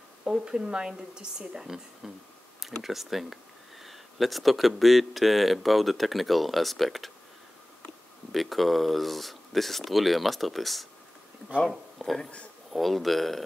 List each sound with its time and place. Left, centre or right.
0.2 s speech: centre
8.3 s speech: centre
12.0 s speech: centre